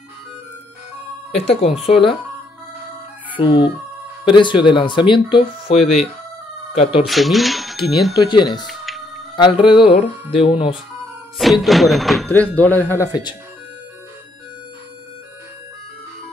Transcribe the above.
Esta consola, su precio de lanzamiento fue de 14.500 yenes, alrededor de unos 143 dólares a la fecha.